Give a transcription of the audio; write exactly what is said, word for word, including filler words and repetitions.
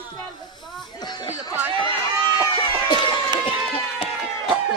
He's a.